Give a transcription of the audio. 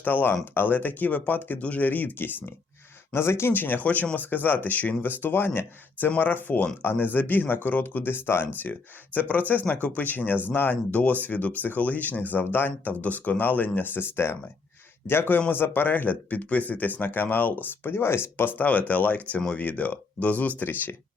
Талант, але такі випадки дуже рідкісні. На закінчення хочемо сказати, що інвестування – це марафон, а не забіг на коротку дистанцію. Це процес накопичення знань, досвіду, психологічних завдань та вдосконалення системи. Дякуємо за перегляд, підписуйтесь на канал, сподіваюсь, поставите лайк цьому відео. До зустрічі!